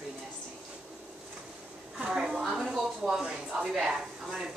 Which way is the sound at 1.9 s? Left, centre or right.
Centre.